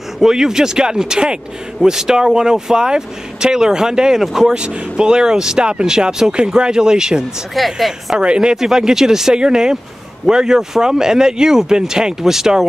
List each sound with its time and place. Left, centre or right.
0.2 s speech: centre
4.2 s speech: centre
4.6 s speech: right
4.9 s speech: right
7.5 s a woman's voice: centre
8.2 s speech: right
8.5 s speech: centre